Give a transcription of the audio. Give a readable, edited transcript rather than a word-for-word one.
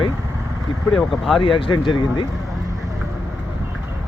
ఇప్పుడే ఒక భారీ యాక్సిడెంట్ జరిగింది.